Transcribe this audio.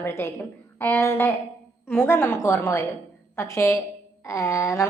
മ്പോഴത്തേക്കും അയാളുടെ മുഖം നമുക്ക് ഓർമ്മ വരും. പക്ഷേ.